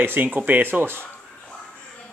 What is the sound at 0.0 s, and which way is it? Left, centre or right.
Speech, right.